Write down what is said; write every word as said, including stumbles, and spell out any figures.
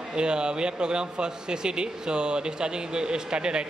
Uh, we have programmed for C C D, so discharging is started right.